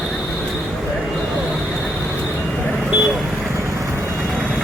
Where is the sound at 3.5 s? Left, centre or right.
Right.